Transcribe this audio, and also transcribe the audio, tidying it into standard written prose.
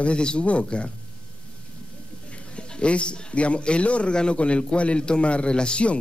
Través de su boca. Es, digamos, el órgano con el cual él toma relación.